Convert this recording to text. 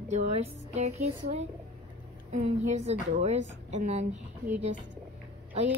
Door staircase way, and here's the doors, and then you just, all you